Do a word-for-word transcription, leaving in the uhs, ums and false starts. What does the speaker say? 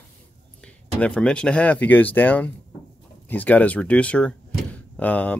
And then from inch and a half, he goes down. He's got his reducer. Um,